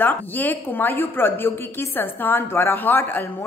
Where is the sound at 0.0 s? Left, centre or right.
Left.